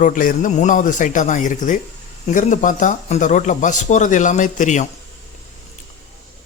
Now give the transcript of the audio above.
ரோட்டில் இருந்து மூணாவது சைட்டாக தான் இருக்குது. இங்கேருந்து பார்த்தா அந்த ரோட்டில் பஸ் போகிறது எல்லாமே தெரியும்.